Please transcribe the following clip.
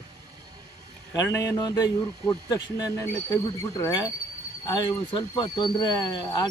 ಕಾರಣ ಏನು ಅಂದರೆ, ಇವ್ರು ಕೊಟ್ಟ ತಕ್ಷಣ ಕೈ ಬಿಟ್ಬಿಟ್ರೆ ಒಂದು ಸ್ವಲ್ಪ ತೊಂದರೆ.